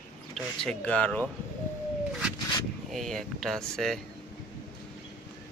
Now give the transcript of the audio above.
এটা হচ্ছে গারো, এই একটা আছে।